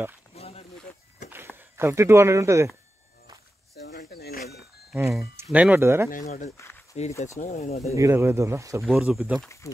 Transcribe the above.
Correct 200 ఉంటుంది. 7 అంటే 9 పడ్డది. 9 పడ్డదా? 9 పడ్డది. వీడికి వచ్చినా 9 పడ్డది. ఈడ పోద్దాం సార్, బోర్ చూపిద్దాం.